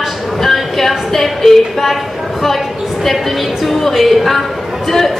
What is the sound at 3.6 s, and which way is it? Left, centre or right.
A woman's voice, centre.